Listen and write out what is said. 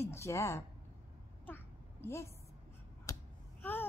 Good job. Yes.